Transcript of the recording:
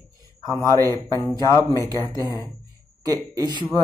हमारे पंजाब में कहते हैं कि ईश्वर।